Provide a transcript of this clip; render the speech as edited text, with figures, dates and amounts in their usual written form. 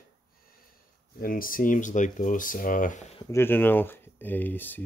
And seems like those are original AC.